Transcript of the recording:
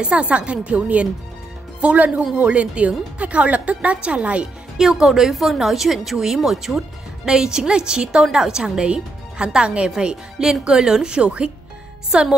Giả dạng thành thiếu niên. Vũ Luân hùng hổ lên tiếng, Thạch Hạo lập tức đáp trả lại, yêu cầu đối phương nói chuyện chú ý một chút. Đây chính là chí tôn đạo tràng đấy. Hắn ta nghe vậy liền cười lớn khiêu khích. Sơn.